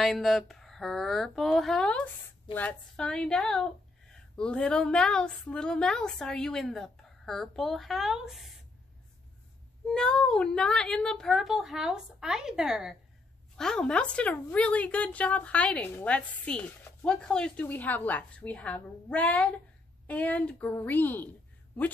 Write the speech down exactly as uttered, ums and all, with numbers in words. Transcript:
The purple house? Let's find out. Little mouse, little mouse, are you in the purple house? No, not in the purple house either. Wow, Mouse did a really good job hiding. Let's see. What colors do we have left? We have red and green. Which